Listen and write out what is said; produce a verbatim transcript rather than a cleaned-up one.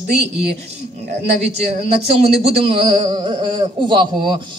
І навіть на цьому не будемо увагу.